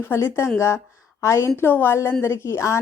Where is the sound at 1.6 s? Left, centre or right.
Left.